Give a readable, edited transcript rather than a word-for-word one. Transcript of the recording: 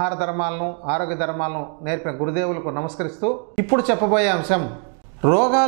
ఆహార ధర్మాలను, ఆరోగ్య ధర్మాలను నేర్పిన గురుదేవులకు నమస్కరిస్తూ ఇప్పుడు చెప్పబోయే అంశం రోగాలు.